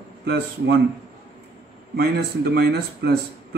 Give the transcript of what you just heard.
plus 1, minus into minus plus.